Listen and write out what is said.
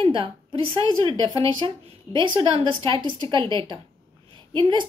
The precise definition based on the statistical data.